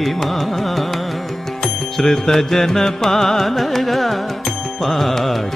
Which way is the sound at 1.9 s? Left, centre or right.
Centre.